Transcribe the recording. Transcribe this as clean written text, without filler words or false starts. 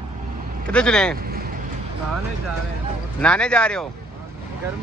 किधर चले? नहाने जा रहे हैं। नहाने जा रहे हो?